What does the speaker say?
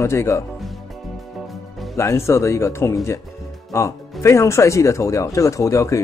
这个蓝色的一个透明件啊，非常帅气的头雕，这个头雕可以。